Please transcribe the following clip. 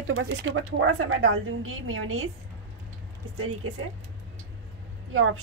तो बस इसके ऊपर थोड़ा सा मैं डाल दूँगी मेयोनीज़ इस तरीके से, ये ऑप्शन।